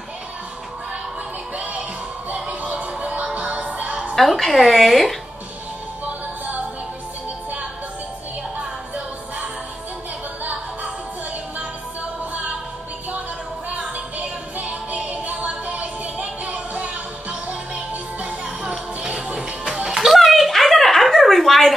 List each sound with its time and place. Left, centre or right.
1.6 s music: right
4.1 s a woman's voice: centre
13.7 s music: right
19.2 s music: right
20.0 s a sound: centre